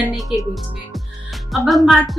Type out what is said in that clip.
गन्ने के बीच में। अब हम बात